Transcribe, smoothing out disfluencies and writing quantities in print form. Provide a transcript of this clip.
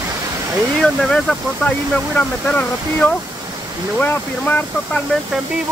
Ahí donde ves esa poza, ahí me voy a ir a meter al ratillo y le voy a firmar totalmente en vivo.